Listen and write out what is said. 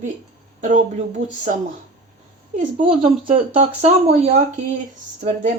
Роблю будз сама. І з будзом це так само, як і з твердим.